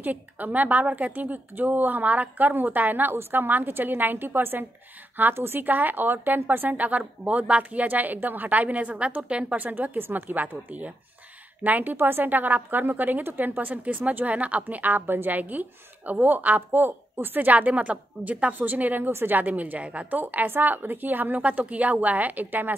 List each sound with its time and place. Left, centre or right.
0.0 s a woman's voice: right
9.6 s a woman's voice: right